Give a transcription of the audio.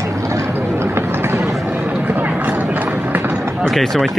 Okay, so I